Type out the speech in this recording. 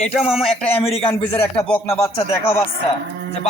এটা মামা একটা আমেরিকান বীজের একটা বকনা বাচ্চা, দেখা বাচ্চা যে।